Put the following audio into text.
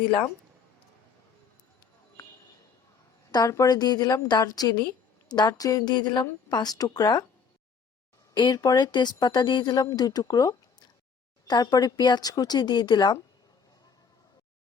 দিলাম। তারপরে দিয়ে দিলাম দারচিনি। দারচিনি দিয়ে দিলাম 5 টুকরা। এরপরে তেজপাতা দিয়ে দিলাম 2 টুকরো। তারপরে পেঁয়াজ কুচি দিয়ে দিলাম।